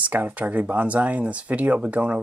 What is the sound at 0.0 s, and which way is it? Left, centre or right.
Speech, right.